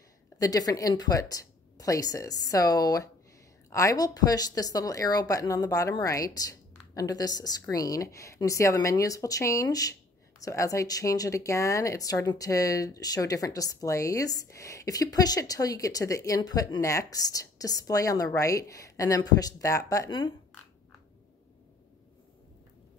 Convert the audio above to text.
the different input places. So I will push this little arrow button on the bottom right under this screen, and you see how the menus will change. So as I change it again, it's starting to show different displays. If you push it till you get to the input next display on the right and then push that button,